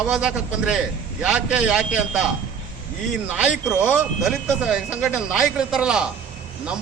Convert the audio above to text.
ಆವಾಜ್ ಹಾಕಕ್ ಬಂದ್ರಿ, ಯಾಕೆ ಯಾಕೆ ಅಂತ. ಈ ನಾಯಕರು, ದಲಿತ ಸಂಘಟನೆ ನಾಯಕರು ಇರ್ತಾರಲ್ಲ, ನಮ್ಮ.